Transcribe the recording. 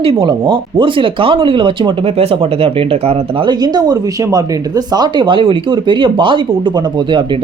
மூலமும் ஒரு சில காணொலிகளை வச்சு மட்டுமே பேசப்பட்டது அப்படின்ற காரணத்தினால இந்த ஒரு விஷயம் அப்படின்றது சாட்டை வலைவலிக்கு ஒரு பெரிய பாதிப்பு உண்டு பண்ண போகுது அப்படின்றது.